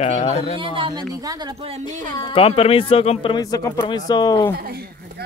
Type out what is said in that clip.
Con permiso, con permiso, con permiso.